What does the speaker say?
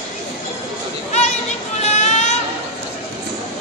Allez, Nicolas.